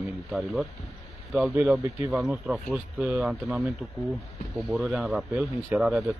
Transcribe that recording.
Militarilor. Al doilea obiectiv al nostru a fost antrenamentul cu coborârea în rapel, inserarea de